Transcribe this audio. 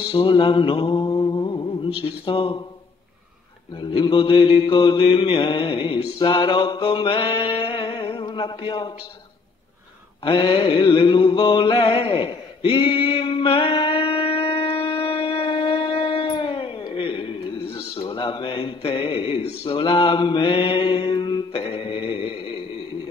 Sola non ci sto, nel limbo dei ricordi miei sarò come una pioggia e le nuvole in me. Solamente, solamente.